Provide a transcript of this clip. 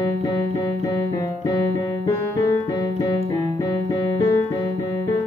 (no speech)